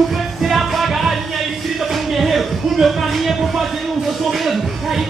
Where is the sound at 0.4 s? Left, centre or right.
Centre.